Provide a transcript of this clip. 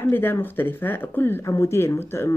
أعمدة مختلفة، كل عمودين.